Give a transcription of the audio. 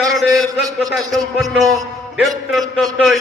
ধরনের যোগ্যতা সম্পন্ন নেতৃত্ব।